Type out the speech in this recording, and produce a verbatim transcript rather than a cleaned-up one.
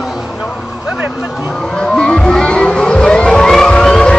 Non. Ouais, mais pas.